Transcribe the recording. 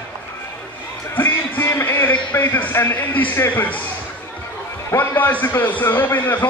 Dream Team Erik Peters en Indy Schepers. One Bicycles, Robin van.